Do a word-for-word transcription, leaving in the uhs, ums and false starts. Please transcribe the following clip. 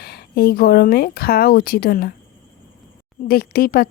এই গরমে খাওয়া উচিতও না। দেখতেই পাচ্ছ।